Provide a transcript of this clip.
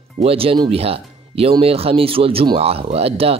وجنوبها يومي الخميس والجمعة، وأدى.